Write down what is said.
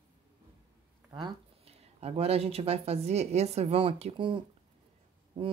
Tá? Agora, a gente vai fazer esse vão aqui com